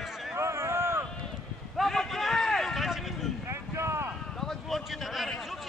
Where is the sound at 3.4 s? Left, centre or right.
Right.